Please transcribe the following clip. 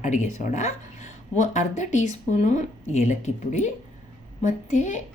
ಅಡುಗೆ ಸೋಡಾ, ಅರ್ಧ tea spoon ಏಲಕ್ಕಿ ಪುಡಿ ಮತ್ತು.